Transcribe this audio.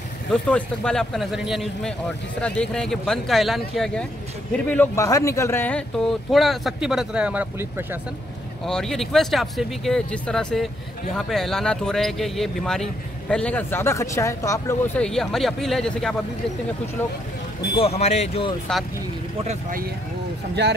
दोस्तों, इस्तकबाल है आपका नज़र इंडिया न्यूज़ में। और जिस तरह देख रहे हैं कि बंद का ऐलान किया गया है, फिर भी लोग बाहर निकल रहे हैं, तो थोड़ा सख्ती बरत रहा है हमारा पुलिस प्रशासन। और ये रिक्वेस्ट है आपसे भी कि जिस तरह से यहाँ पे ऐलानात हो रहे हैं कि ये बीमारी फैलने का ज़्यादा खदशा है, तो आप लोगों से ये हमारी अपील है। जैसे कि आप अभी भी देखते हैं कुछ लोग उनको हमारे जो साथ की रिपोर्टर्स भाई हैं वो समझा रहे।